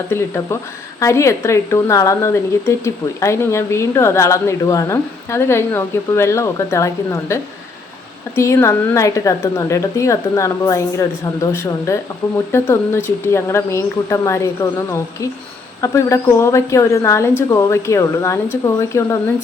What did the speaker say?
വെള്ളത്തിലിട്ടപ്പോൾ അരി എത്ര ഇട്ടു എന്ന് അളന്നത് എനിക്ക് തെറ്റിപ്പോയി. അതിന് ഞാൻ വീണ്ടും അത് അളന്നിടുവാണ്. അത് കഴിഞ്ഞ് നോക്കിയപ്പോൾ വെള്ളമൊക്കെ തിളയ്ക്കുന്നുണ്ട്. തീ നന്നായിട്ട് കത്തുന്നുണ്ട് കേട്ടോ. തീ കത്തുന്ന കാണുമ്പോൾ ഭയങ്കര ഒരു സന്തോഷമുണ്ട്. അപ്പോൾ മുറ്റത്തൊന്ന് ചുറ്റി ഞങ്ങളുടെ മീൻകൂട്ടന്മാരെയൊക്കെ ഒന്ന് നോക്കി. അപ്പോൾ ഇവിടെ കോവയ്ക്ക ഒരു 4-5 കോവയ്ക്കേ ഉള്ളൂ. 4-5 കോവയ്ക്ക കൊണ്ടൊന്നും